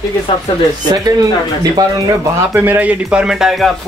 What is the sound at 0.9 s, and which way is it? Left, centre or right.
Speech, right.